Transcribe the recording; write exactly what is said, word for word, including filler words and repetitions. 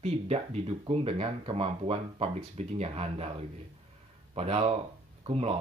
Tidak didukung dengan kemampuan public speaking yang handal gitu ya. Padahal cum laude.